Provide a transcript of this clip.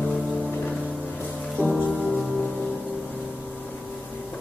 (no speech)